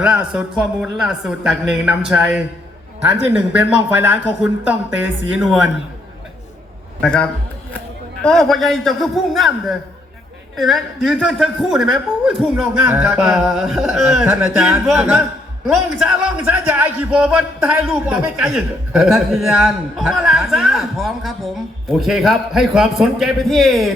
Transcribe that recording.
ล่าสุดข้อมูลล่าสุดจากหนึ่งนำชัย ฐานที่หนึ่งเป็นม่องไฟล้านของคุณต้องเตสีนวล นะครับ โอ้พ่อใหญ่เจ้าคือพุ่งงามเลย เห็นไหมยืนเทิงคู่เห็นไหมโอ้ยพุ่งเรางามครับ ท่านอาจารย์ ยืนพร้อมนะล่องซะล่องซะอย่าไอ้ขี้โพว่าถ่ายรูปออกไม่ไกล ท่านอาจารย์ เอามาลาซะ ฐานที่ห้าพร้อมครับผม โอเคครับ ให้ความสนใจไปที่